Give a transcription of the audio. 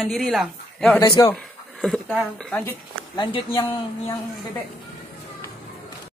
Mandiri lah. Yuk, let's go. Kita lanjut yang bebek.